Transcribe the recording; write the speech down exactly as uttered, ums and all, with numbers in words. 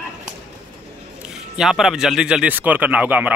यहाँ पर अब जल्दी जल्दी स्कोर करना होगा।